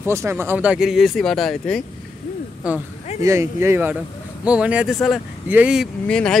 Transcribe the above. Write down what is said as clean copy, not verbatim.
First time आउँदाखेरि यसैबाट आएको थिएँ। यहीबाट म भने थिएँ साला यही मेन।